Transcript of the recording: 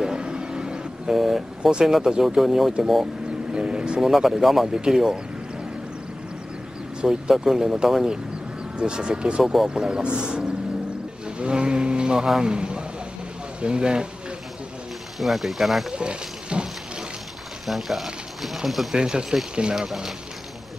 混戦になった状況においても、その中で我慢できるよう、そういった訓練のために全車接近走行は行います。自分の班は全然うまくいかなくて、なんか本当全車接近なのかな。